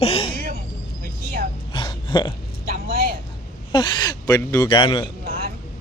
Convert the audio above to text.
ลืมไอ้เหี้ย จำไว้ เปิดฤดูกาลวะ ร้าน